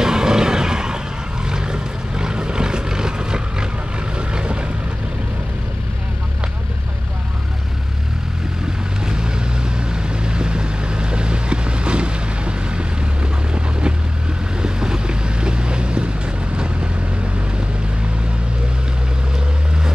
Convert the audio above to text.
Ma Canobbio fa i 40.